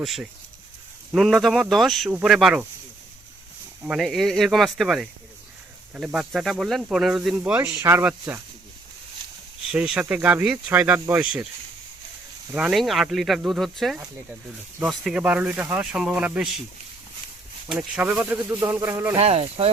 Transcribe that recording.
অবশ্যই ন্যূনতম 10, উপরে 12, মানে এরকম আসতে পারে। তাহলে বাচ্চাটা বললেন 15 দিন বয়স, ষাঁড় বাচ্চা, সেই সাথে গাভী 6 দাঁত বয়সের, রানিং 8 লিটার দুধ হচ্ছে। 8 লিটার দুধ। 10 থেকে 12 লিটার হওয়ার সম্ভাবনা বেশি। মানে সবে মাত্র কি দুধ দহন করা হলো না? হ্যাঁ।